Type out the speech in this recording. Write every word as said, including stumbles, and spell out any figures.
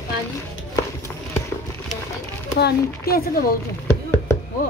पानी पानी त्यहाँ छ त भाउजू। हो।